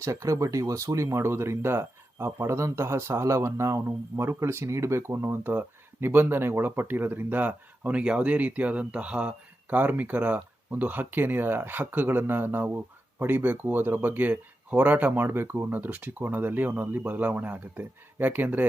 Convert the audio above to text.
ಚಕ್ರಬಡ್ಡಿ ವಸೂಲಿ ಮಾಡುವುದರಿಂದ ಆ ಪಡೆದಂತಹ ಸಾಲವನ್ನು ಅವನು ಮರುಕಳಿಸಿ ನೀಡಬೇಕು ಅನ್ನುವಂಥ ನಿಬಂಧನೆಗೆ ಒಳಪಟ್ಟಿರೋದ್ರಿಂದ ಅವನಿಗೆ ಯಾವುದೇ ರೀತಿಯಾದಂತಹ ಕಾರ್ಮಿಕರ ಒಂದು ಹಕ್ಕುಗಳನ್ನು ನಾವು ಪಡಿಬೇಕು, ಅದರ ಬಗ್ಗೆ ಹೋರಾಟ ಮಾಡಬೇಕು ಅನ್ನೋ ದೃಷ್ಟಿಕೋನದಲ್ಲಿ ಅವನಲ್ಲಿ ಬದಲಾವಣೆ ಆಗುತ್ತೆ. ಯಾಕೆಂದರೆ.